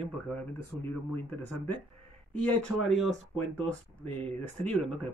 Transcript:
Porque realmente es un libro muy interesante. Y he hecho varios cuentos de este libro, ¿no? Que